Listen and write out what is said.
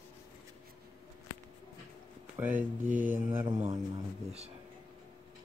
По идее, нормально здесь.